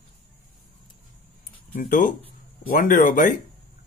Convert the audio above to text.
Into 1 divided by.